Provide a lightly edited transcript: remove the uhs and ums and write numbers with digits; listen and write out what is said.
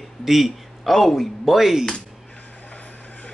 D. Oh, boy.